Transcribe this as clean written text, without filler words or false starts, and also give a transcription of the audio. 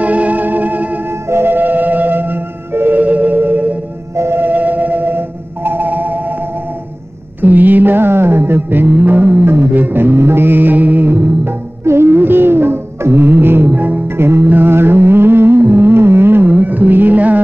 துயிலாத பெண் ஒன்று கண்டேன். எங்கே? இங்கே என்னாலும் துயிலா.